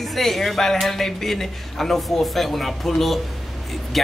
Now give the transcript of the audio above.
Said, everybody handle their business. I know for a fact when I pull up,